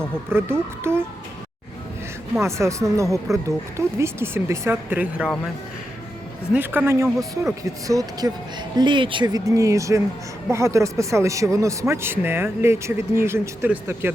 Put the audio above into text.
Продукту. Маса основного продукту 273 грами. Знижка на нього 40%. Лечо від Ніжин. Багато розписали, що воно смачне. Лечо від Ніжин 450.